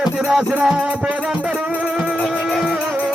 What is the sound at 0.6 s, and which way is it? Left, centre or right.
Music, centre.